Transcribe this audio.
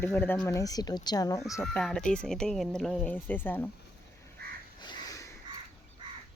పెడదామనేసి ఇటు వచ్చాను. సో పేడ తీసి అయితే ఇందులో వేసేసాను.